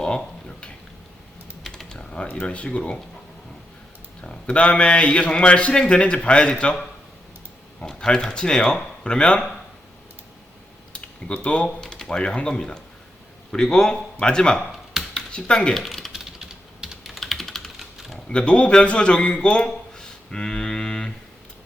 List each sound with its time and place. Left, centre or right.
0.0 s a sound: centre
1.7 s typing: centre
2.2 s speech: left
4.4 s speech: left
10.9 s a sound: left
11.8 s a man's voice: centre
15.1 s a sound: left
15.7 s typewriter: centre
16.1 s typing: centre
17.0 s computer keyboard: centre
18.3 s a man's voice: left